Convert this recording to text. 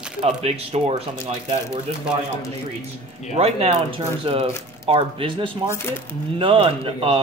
a big store or something like that who are just buying off the streets. Yeah. Right now, in terms of our business market, none